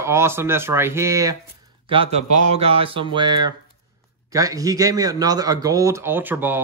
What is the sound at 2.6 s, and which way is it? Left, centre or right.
A man's voice, right.